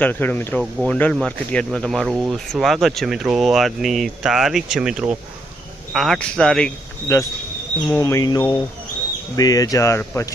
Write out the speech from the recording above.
નમસ્કાર ખેડૂત મિત્રો, ગોંડલ માર્કેટ યાર્ડમાં તમારું સ્વાગત છે. મિત્રો, આજની તારીખ છે મિત્રો 8 તારીખ, 10મો મહિનો 2025.